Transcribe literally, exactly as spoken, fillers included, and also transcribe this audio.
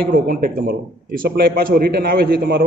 નીકળો કોન્ટેક્ટ તમારો, એ સપ્લાય પાછો રિટર્ન આવે છે તમારો.